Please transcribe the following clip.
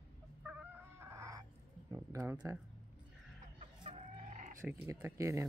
O galo tá... Não sei o que que ele tá querendo.